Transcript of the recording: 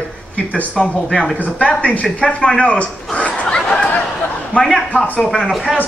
Keep this thumb hole down, because if that thing should catch my nose, my neck pops open and a Pez